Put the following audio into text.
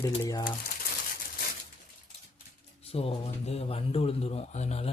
இல்லையா, ஸோ வந்து வண்டு விழுந்துடும். அதனால்.